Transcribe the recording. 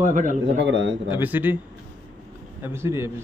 Wifi डालो। ऐसा पकड़ा है थोड़ा। ABCD ABCD।